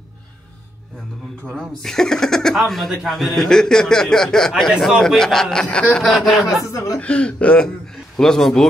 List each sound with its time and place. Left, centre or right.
1.6 s speech: centre
6.0 s speech: centre
6.6 s speech: left
7.0 s speech: centre